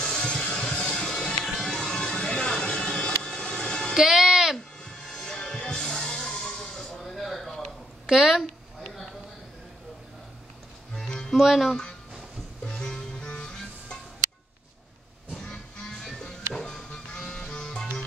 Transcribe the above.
¿Qué? ¿Qué? Bueno.